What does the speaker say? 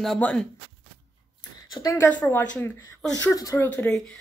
That button. So thank you guys for watching. It was a short tutorial today.